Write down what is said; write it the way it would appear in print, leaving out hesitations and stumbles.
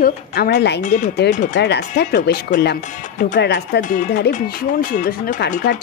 আমরা লাইন দিয়ে ভেতরে ঢোকার রাস্তায় প্রবেশ করলাম। ঢোকার রাস্তার দুই ধারে ভীষণ সুন্দর সুন্দর কারুকার্য।